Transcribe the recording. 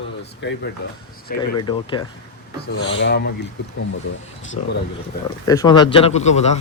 Sky bed. Sky bed, okay. So ಆರಾಮಾಗಿ ಇಲ್ಲಿ ಕುತ್ಕೊಬೋದು, super ಆಗಿರುತ್ತೆ. ಎಷ್ಟು, ಒಂದು 10 ಜನ ಕೂತ್ಕೋಬೋದಾ?